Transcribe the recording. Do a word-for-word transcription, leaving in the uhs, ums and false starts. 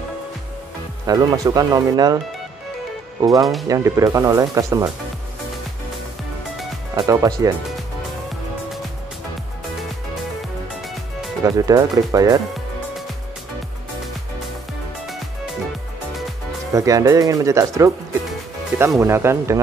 Lalu masukkan nominal uang yang diberikan oleh customer atau pasien. Jika sudah, klik bayar. Nah, bagi Anda yang ingin mencetak struk, kita menggunakan dengan